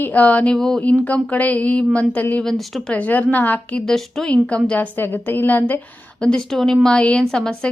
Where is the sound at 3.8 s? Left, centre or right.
Centre.